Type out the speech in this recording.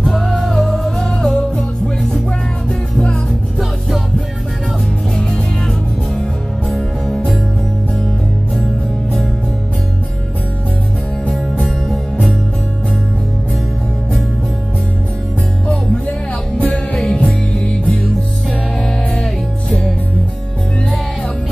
Whoa, 'cause we're surrounded by the subliminal. Yeah. Oh, let me hear you say, let me.